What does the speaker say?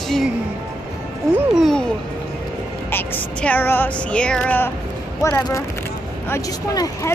Ooh, Xterra, Sierra, whatever. I just want to head.